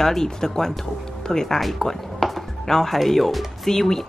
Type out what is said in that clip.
里的罐头，特别大一罐，然后还有 seaweed。